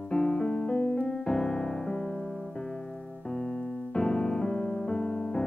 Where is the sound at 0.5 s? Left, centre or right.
Centre.